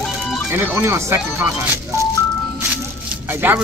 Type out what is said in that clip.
And it's only on second contact. Like that.